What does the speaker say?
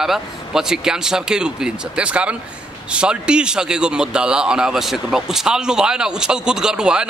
पछि क्यान्सरकै रूप लिन्छ। त्यसकारण सल्टिसकेको मुद्दालाई अनावश्यक रूपमा उछाल्नु भएन, उछलकुद गर्नु भएन।